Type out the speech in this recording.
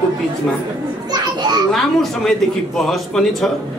बीचमा लामो समयदेखि बहस पनि छ।